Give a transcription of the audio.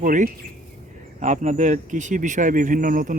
করি আপনাদের কৃষি বিষয়ে বিভিন্ন নতুন।